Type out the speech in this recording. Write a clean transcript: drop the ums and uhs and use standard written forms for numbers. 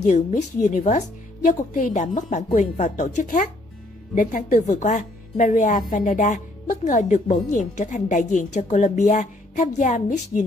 Dự Miss Universe do cuộc thi đã mất bản quyền vào tổ chức khác. Đến tháng 4 vừa qua, Maria Fernanda bất ngờ được bổ nhiệm trở thành đại diện cho Colombia tham gia Miss Universe.